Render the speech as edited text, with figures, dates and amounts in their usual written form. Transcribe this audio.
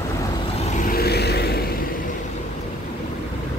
(no speech)